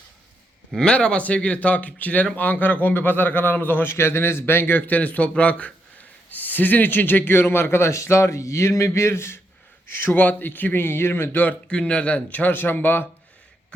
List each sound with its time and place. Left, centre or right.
0.8 s a man's voice: centre
3.9 s a man's voice: left
11.7 s a man's voice: centre; by 13.1 s left